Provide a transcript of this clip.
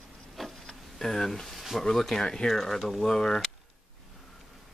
And what we're looking at here are the lower